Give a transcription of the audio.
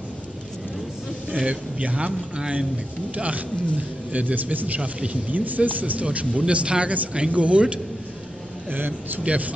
Wir haben ein Gutachten des Wissenschaftlichen Dienstes des Deutschen Bundestages eingeholt zu der Frage.